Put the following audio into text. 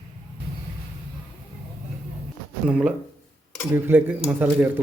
നമ്മൾ ബീഫിലേക്ക് മസാല ചേർത്ത്.